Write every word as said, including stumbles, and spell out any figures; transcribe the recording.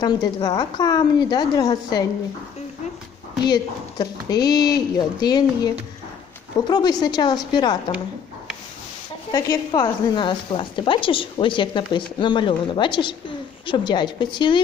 Там, де два камні, да, драгоценні. Є три, і один є. Попробуй спочатку з піратами. Так як пазли треба скласти. Бачиш? Ось як написано, намальовано, бачиш? Щоб дядько цілий.